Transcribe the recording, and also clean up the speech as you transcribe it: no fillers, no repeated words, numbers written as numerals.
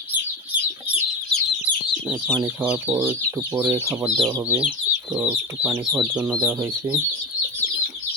পানি খাওয়ার পর একটু পরে খাবার দেওয়া হবে। তো একটু পানি খাওয়ার জন্য দেওয়া হয়েছে।